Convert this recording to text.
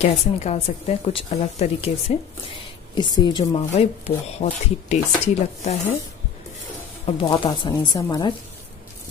कैसे निकाल सकते हैं कुछ अलग तरीके से। इससे जो मावा है बहुत ही टेस्टी लगता है और बहुत आसानी से हमारा।